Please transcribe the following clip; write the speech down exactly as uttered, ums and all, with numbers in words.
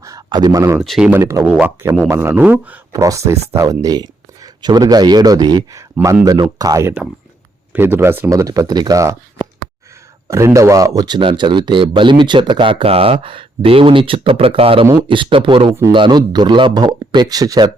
అది మనల్ని చేయమని ప్రభు వాక్యము మనలను ప్రోత్సహిస్తూ ఉంది. చివరిగా ఏడోది, మందను కాయటం. పేతురు రాసిన మొదటి పత్రిక రెండవ వచనాన్ని చదివితే, బలిమి చేత కాక దేవుని చిత్త ప్రకారము ఇష్టపూర్వకంగాను దుర్లాభాపేక్ష చేత.